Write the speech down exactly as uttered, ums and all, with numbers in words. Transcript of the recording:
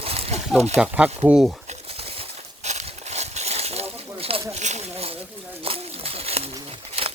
ลงจากพักภู